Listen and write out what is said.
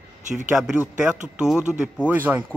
Tive que abrir o teto todo depois, ó,